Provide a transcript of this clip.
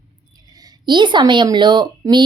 ఈ సమయంలో మీ